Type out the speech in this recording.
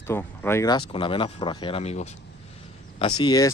Ryegrass con avena forrajera, amigos. Así es.